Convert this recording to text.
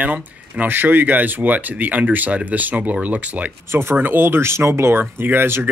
And I'll show you guys what the underside of this snowblower looks like. So for an older snowblower, you guys are